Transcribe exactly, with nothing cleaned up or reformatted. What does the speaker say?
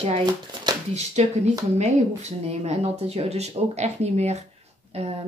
Jij die stukken niet meer mee hoeft te nemen. En dat je dus ook echt niet meer uh,